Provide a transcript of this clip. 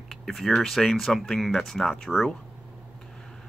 If you're saying something that's not true,